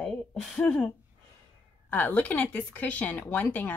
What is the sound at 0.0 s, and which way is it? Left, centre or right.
Speech, centre.